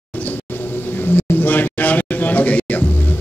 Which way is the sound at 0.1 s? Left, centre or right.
Left.